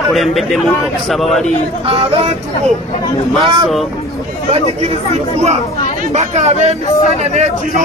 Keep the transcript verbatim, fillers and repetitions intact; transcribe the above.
Kulembeddemu okusaba wali Abantu bo mu maaso. Banyigiriziddwa, bakaaba emisana n'ekiro.